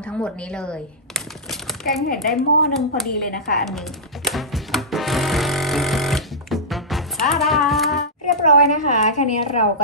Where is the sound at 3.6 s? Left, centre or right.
Centre.